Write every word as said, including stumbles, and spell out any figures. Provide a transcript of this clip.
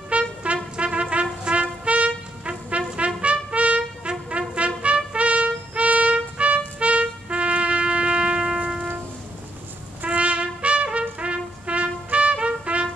(no speech)